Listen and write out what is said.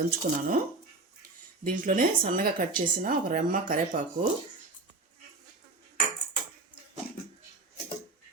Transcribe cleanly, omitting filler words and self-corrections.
దంచుకున్నాను. దీంట్లోనే సన్నగా కట్ చేసిన ఒక రెమ్మ కరివేపాకు,